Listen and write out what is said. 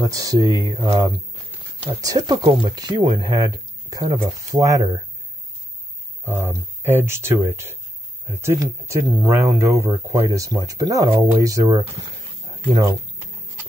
Let's see. A typical McEwen had kind of a flatter edge to it. It didn't round over quite as much, but not always. There were, you know,